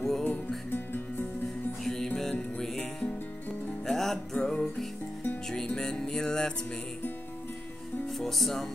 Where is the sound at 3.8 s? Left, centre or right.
Centre.